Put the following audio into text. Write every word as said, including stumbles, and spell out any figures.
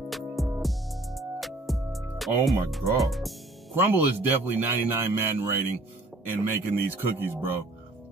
Oh my God. Crumbl is definitely ninety-nine Madden rating in making these cookies, bro.